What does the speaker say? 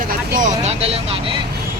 దాంట్లో కానీ.